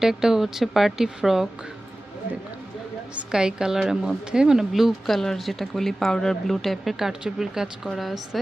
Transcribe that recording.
এটা একটা হচ্ছে পার্টি ফ্রক, দেখো স্কাই কালারের মধ্যে, মানে ব্লু কালার যেটা বলি, পাউডার ব্লু টাইপের কারচুপির কাজ করা আছে।